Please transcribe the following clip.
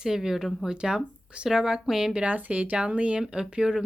Seviyorum hocam. Kusura bakmayın, biraz heyecanlıyım. Öpüyorum.